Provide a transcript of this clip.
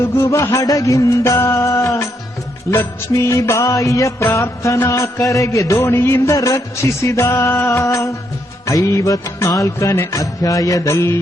ಮುಳುಗುವ ಹಡಗಿಂದ ಲಕ್ಷ್ಮೀಬಾಯಿಯ ಪ್ರಾರ್ಥನಾ ಕರೆಗೆ ದೋಣಿಯಿಂದ ರಕ್ಷಿಸಿದ. 54ನೇ ಅಧ್ಯಾಯದಲ್ಲಿ.